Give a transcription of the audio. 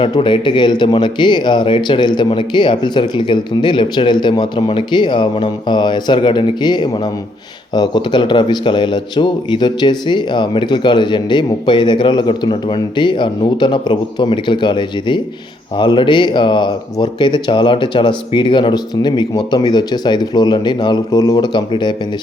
అటు డైరెక్ట్గా వెళ్తే మనకి రైట్ సైడ్ వెళ్తే మనకి యాపిల్ సర్కిల్కి వెళ్తుంది. లెఫ్ట్ సైడ్ వెళ్తే మాత్రం మనకి మనం ఎస్ఆర్ గార్డెన్కి, మనం కొత్త కలెక్టర్ ఆఫీస్కి అలా వెళ్ళొచ్చు. ఇది వచ్చేసి మెడికల్ కాలేజ్ అండి. 35 ఎకరాలు కడుతున్నటువంటి నూతన ప్రభుత్వ మెడికల్ కాలేజ్ ఇది. ఆల్రెడీ వర్క్ అయితే చాలా అంటే చాలా స్పీడ్గా నడుస్తుంది. మీకు మొత్తం ఇది వచ్చేసి 5 ఫ్లోర్లు అండి. 4 ఫ్లోర్లు కూడా కంప్లీట్ అయిపోయింది.